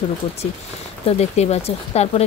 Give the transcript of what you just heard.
শুরু করছি। তো দেখতেই পাচ্ছ। তারপরে।